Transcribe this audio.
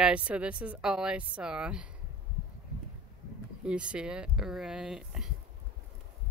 Guys, so this is all I saw. You see it right?